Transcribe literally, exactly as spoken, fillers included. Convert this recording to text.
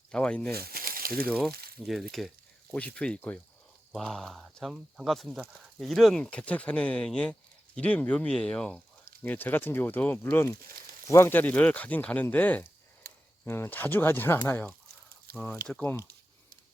나와 있네요. 여기도 이게 이렇게 꽃이 피어 있고요. 와, 참 반갑습니다. 이런 개척 산행의 이런 묘미예요. 이게 저 같은 경우도 물론 구강짜리를 가긴 가는데 어, 자주 가지는 않아요. 어, 조금.